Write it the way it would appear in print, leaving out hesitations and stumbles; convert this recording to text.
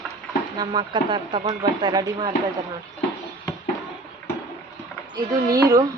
ನಮ್ಮ ಅಕ್ಕ ತಗೊಂಡು ಬರ್ತಾರೆ, ರೆಡಿ ಮಾಡ್ತಾ ಇದ್ದಾರೆ ನೋಡಿ. ಇದು ನೀರು.